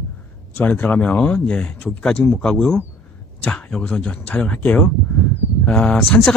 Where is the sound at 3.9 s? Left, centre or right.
Centre.